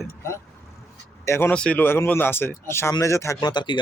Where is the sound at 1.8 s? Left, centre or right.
Left.